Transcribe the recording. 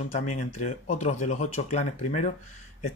También entre otros de los 8 clanes primeros.